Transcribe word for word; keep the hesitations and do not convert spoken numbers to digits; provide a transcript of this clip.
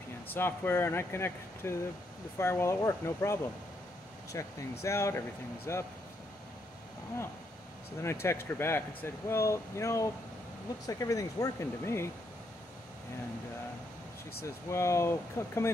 P N software, and I connect to the, the firewall at work, no problem. Check things out, everything's up. Oh. So then I text her back and said, well, you know, looks like everything's working to me. And, uh, she says, well, c- come in.